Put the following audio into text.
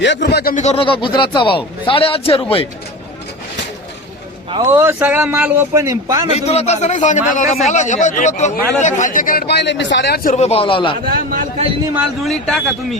एक रुपया कमी करू नका. गुजरातचा भाव 850 रुपये. अहो, सगळा माल ओपन आहे, पहा ना तुम्ही मी तुला तसं नाही सांगितलं दादा. माल कसा आहे पाहून मला हे बघ, घ्या. तुला खालचे कॅरेट पाहिले, मी 850 रुपये भाव लावला. दादा, माल खाली नाही, माल जुळीत टाका तुम्ही.